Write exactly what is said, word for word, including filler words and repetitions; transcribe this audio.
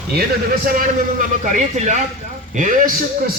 ഏത് ദിവസമാണെന്നൊന്നും നമുക്കറിയത്തില്ല. യേശു ക്രിസ്തു.